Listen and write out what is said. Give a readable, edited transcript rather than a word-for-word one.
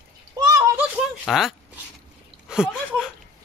哇，好多虫！啊？好多虫！